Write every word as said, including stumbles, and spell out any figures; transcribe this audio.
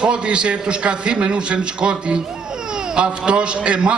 Φώτισε τους καθήμενους εν σκότη, αυτός εμάς.